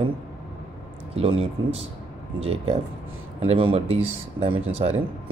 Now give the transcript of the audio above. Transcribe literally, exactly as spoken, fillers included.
Kilonewtons j cap, and remember these dimensions are in.